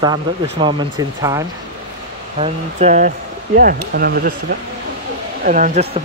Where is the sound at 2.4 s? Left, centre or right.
Right.